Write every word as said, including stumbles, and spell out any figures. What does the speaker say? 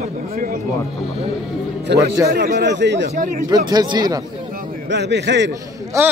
تبارك الله. ودع. زينة. بنتها زينة. بخير.